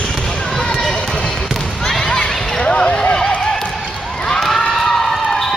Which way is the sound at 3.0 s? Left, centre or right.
Left.